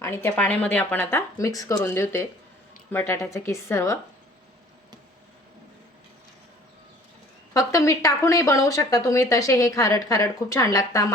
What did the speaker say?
आणि त्या पाण्यामध्ये आपण आता मिक्स करून देते बटाट्याचे किस सर्व. फक्त मीठ टाकूनही बनवू शकता तुम्ही, तसे हे खारट खारट खूप छान लागतात.